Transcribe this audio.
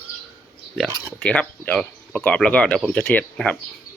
เดี๋ยวโอเคครับ เดี๋ยวประกอบแล้วก็เดี๋ยวผมจะ test นะครับ